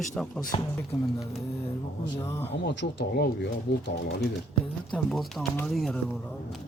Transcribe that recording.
Taklası ya. Çekimindedir. Bu kuş ya. Ama çok takla vuruyor ha, bol taklalıdır. Zaten bol taklalı gerek olur abi.